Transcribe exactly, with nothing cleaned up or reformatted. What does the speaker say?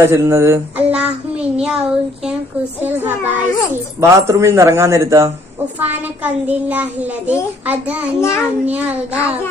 ചൊല്ലുന്നത്? അല്ലാഹുമ്മ ഇന്നി അഊദു ബിക മിൻ ഖുബ്സിൽ ഖബായിസി. ബാത്റൂമിൽ നിന്ന് ഇറങ്ങാൻ നേരത്താ? ഉഫാനക അന്തില്ലാഹില്ലദി അത് അന്യ അന്യ.